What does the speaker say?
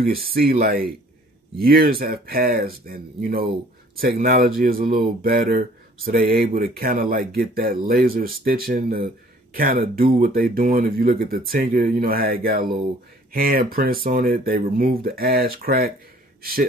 You can see like years have passed and, you know, technology is a little better. So they able to kind of like get that laser stitching to kind of do what they doing. If you look at the Tinker, you know how it got little handprints on it. They removed the ash crack, shit.